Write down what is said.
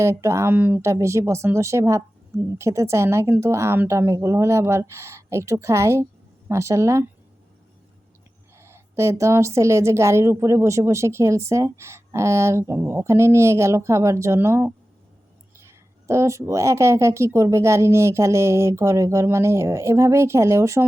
একটু আমটা বেশি পছন্দ, সে ভাত খেতে চায় না, কিন্তু আম টাম এগুলো হলে আবার একটু খায় মাশাআল্লাহ। তো এই তো আমার ছেলে যে গাড়ির উপরে বসে বসে খেলছে, আর ওখানে নিয়ে গেল খাবার জন্য। তো একা একা কি করবে, গাড়ি নিয়ে খেলে ঘরে ঘর, মানে এভাবেই খেলে। ও।